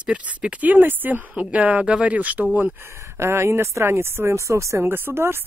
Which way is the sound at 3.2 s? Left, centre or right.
Right.